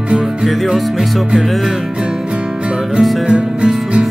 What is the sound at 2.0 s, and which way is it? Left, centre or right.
Music, centre.